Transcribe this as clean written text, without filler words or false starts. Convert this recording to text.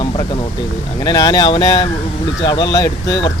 നമ്പറൊക്കെ നോട്ട് ചെയ്ത് അങ്ങനെ ഞാൻ അവനെ വിളിച്ച് അവിടെയുള്ള എടുത്ത് കുറച്ച്.